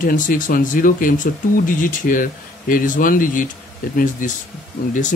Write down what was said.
and 6, 1 0 came, so 2 digit here, here is 1 digit, that means this decimal.